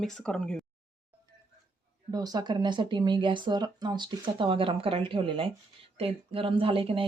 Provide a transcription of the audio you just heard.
Mix करून घेऊ. डोसा करण्यासाठी मी गॅसवर नॉनस्टिकचा तवा गरम करायला ठेवलेला आहे. ते गरम झाले की नाही.